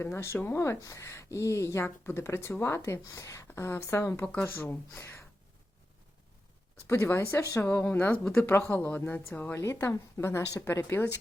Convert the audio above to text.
В наші умови і як буде працювати, все вам покажу. Сподіваюся, що у нас буде прохолодно цього літа, бо наші перепілочки.